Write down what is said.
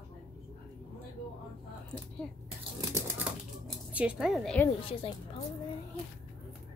Here. She was playing with it earlier. She's like pulling it here.